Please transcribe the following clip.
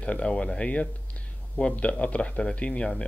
الأول اهيت، وأبدأ أطرح 30، يعني.